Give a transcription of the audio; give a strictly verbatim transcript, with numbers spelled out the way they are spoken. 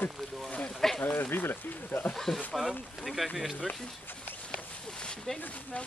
Uh, wiebelen. Ja. Ik krijg nu instructies. Ik denk dat het nou.